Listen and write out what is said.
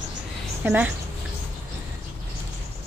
เห็นไหม